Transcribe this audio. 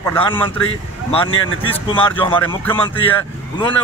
प्रधानमंत्री माननीय नीतीश कुमार जो हमारे मुख्यमंत्री है, उन्होंने।